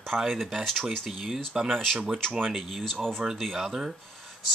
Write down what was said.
Probably the best choice to use, but I'm not sure which one to use over the other.